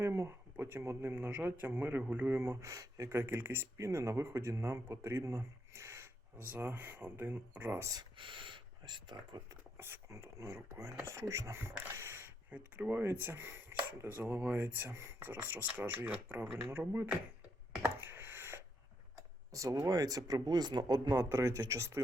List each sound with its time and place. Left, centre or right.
0.0 s a man's voice: right
2.3 s speech: right
6.5 s speech: right
8.8 s speech: right
9.5 s a man's voice: right
12.5 s speech: centre
13.0 s speech: right
17.8 s a sound: right
19.1 s a sound: right
19.9 s speech: right
21.2 s speech: right